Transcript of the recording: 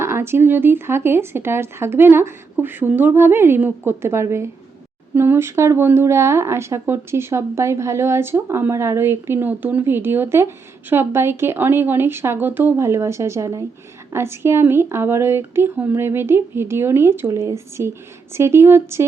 আঁচিল যদি থাকে সেটা আর থাকবে না, খুব সুন্দরভাবে রিমুভ করতে পারবে। নমস্কার বন্ধুরা, আশা করছি সবাই ভালো আছো। আমার আরও একটি নতুন ভিডিওতে সবাইকে অনেক অনেক স্বাগত ও ভালোবাসা জানাই। আজকে আমি আবারও একটি home remedy video নিয়ে চলে এসেছি। সেটি হচ্ছে